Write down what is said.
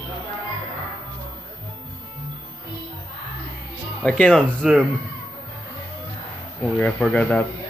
I cannot zoom. Oh yeah, I forgot that.